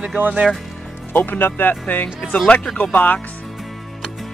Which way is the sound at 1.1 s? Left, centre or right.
Left.